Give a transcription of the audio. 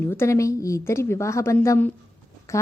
నూతనమే ఈ ఇద్దరి వివాహ బంధం.